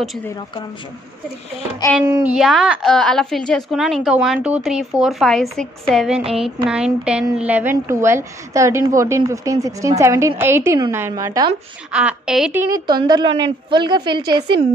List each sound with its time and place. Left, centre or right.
2.0 s a woman's voice: centre
2.3 s a woman's voice: centre
12.7 s a woman's voice: centre